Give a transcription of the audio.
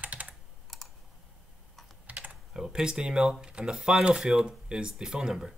I will paste the email, and the final field is the phone number.